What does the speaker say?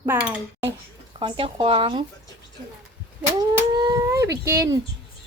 บาย ของเจ้าของ โอ้ยไปกิน